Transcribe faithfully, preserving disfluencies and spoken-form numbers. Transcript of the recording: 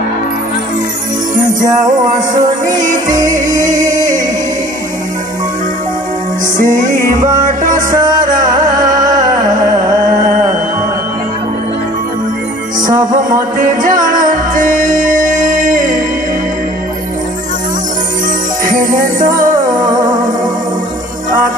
ଯାଉ ଆସୁନୀତି ସେଇ ବାଟ ସାରା ସବୁ ମତେ ଜାଣନ୍ତି, ହେଲେ ତ।